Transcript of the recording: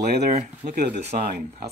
Leather, look at the design.